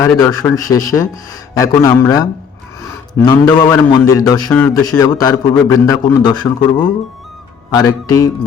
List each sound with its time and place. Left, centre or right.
0.0 s a man's voice: centre